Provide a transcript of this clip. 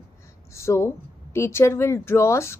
So teacher will draw.